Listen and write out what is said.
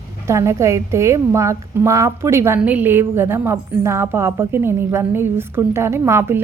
తనకైతే మా అప్పుడు ఇవన్నీ లేవు కదా, నా పాపకి నేను ఇవన్నీ చూసుకుంటా అని మా పిల్లలు.